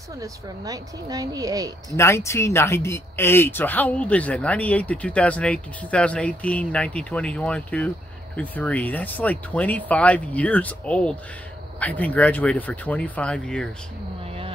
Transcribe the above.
This one is from 1998. 1998. So how old is that? 98 to 2008 to 2018, 1921, 2, 3. That's like 25 years old. I've been graduated for 25 years. Oh my